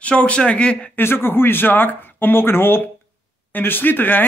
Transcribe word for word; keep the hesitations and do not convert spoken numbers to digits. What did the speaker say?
Zou ik zeggen, is ook een goede zaak om ook een hoop industrieterrein.